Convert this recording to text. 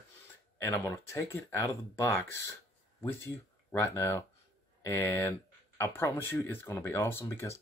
And I'm going to take it out of the box with you right now. And I promise you it's going to be awesome because